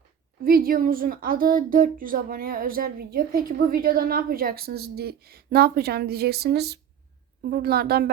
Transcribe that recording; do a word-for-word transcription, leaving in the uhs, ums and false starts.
Videomuzun adı dört yüz aboneye özel video. Peki bu videoda ne yapacaksınız? Ne yapacağım diyeceksiniz. Buralardan.